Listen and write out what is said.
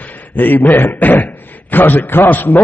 Amen. Because it costs more.